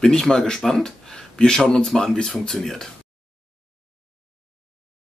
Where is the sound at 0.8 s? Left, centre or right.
Centre.